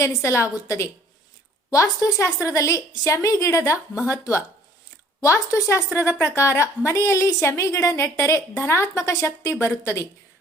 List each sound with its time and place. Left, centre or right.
0.0 s a woman's voice: left